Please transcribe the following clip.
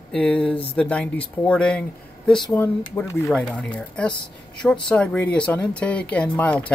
Is the 90s porting. This one, what did we write on here? S, short side radius on intake and mild.